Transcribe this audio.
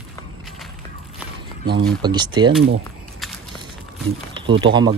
Ng pag-stayan mo. Tuto ka mag